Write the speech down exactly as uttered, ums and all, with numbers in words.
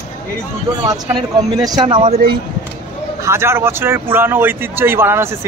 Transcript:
এই দুটোর মাঝখানের কম্বিনেশন আমাদের এই হাজার বছরের পুরানো ঐতিহ্য এই বারাণসী।